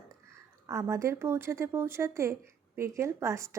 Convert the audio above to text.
আমাদের পৌঁছাতে পৌঁছাতে বিকেল 5টা।